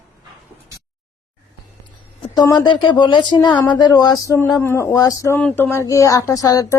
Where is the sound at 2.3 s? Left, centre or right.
Centre.